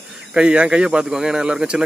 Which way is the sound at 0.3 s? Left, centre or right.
Centre.